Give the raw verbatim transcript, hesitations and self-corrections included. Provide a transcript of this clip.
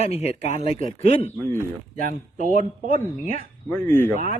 มีเหตุการณ์อะไรเกิดขึ้น ไม่มีครับ อย่างโจรปล้นอย่างเงี้ย ไม่มีครับ ร้าน